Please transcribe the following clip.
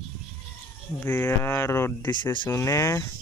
বেয়া ৰ'দ দিছেচোন।